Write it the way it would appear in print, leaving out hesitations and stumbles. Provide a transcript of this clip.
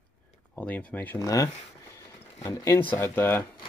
All the information there. And inside there,